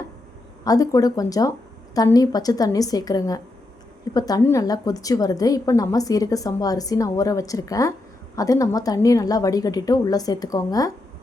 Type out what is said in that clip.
அது கூட கொஞ்சம் தண்ணி, பச்சை தண்ணி சேர்க்குறேங்க. இப்போ தண்ணி நல்லா கொதிச்சு வருது. இப்போ நம்ம சீரக சம்பா அரிசி நான் ஊற வச்சுருக்கேன். அதை நம்ம தண்ணியை நல்லா வடிகட்டிட்டு உள்ளே சேர்த்துக்கோங்க.